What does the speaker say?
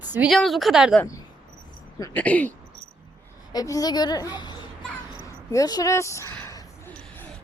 Videomuz bu kadardı. Hepinize görüşürüz.